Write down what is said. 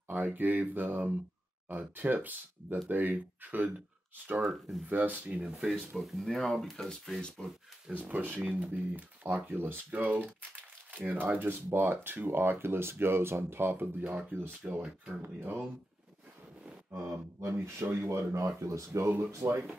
I gave them tips that they should start investing in Facebook now because Facebook is pushing the Oculus Go. And I just bought two Oculus Go's on top of the Oculus Go I currently own. Let me show you what an Oculus Go looks like.